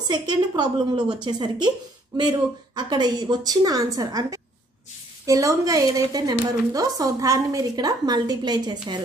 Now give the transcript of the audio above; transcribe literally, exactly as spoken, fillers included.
Second ప్రాబ్లంలో వచ్చేసరికి మీరు అక్కడ వచ్చిన ఆన్సర్ అంటే ఎలోన్గా ఏదైతే నెంబర్ ఉందో సో దాన్ని మీరు ఇక్కడ మల్టిప్లై చేశారు.